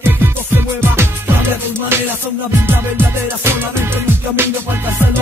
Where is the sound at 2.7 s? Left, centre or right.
Right.